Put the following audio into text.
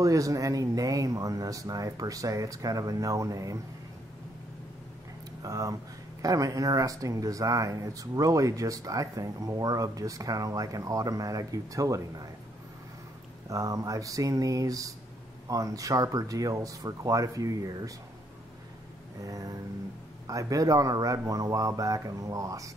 Really isn't any name on this knife per se. It's kind of a no-name. Kind of an interesting design. It's really just, I think, more of just kind of like an automatic utility knife. I've seen these on SharperDeals for quite a few years, and I bid on a red one a while back and lost.